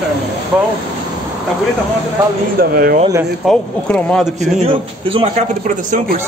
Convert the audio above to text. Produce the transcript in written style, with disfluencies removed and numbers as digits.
Bom. Tá bonita a moto, né? Tá linda, velho. Olha. Olha o cromado, que lindo. Viu? Fiz uma capa de proteção por